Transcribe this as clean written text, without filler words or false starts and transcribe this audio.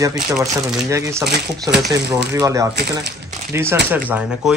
या picture WhatsApp पे मिल जाएगी। सभी खूबसूरत से एम्ब्रॉयडरी वाले आर्टिकल हैं, डिसेंट से डिज़ाइन है, कोई।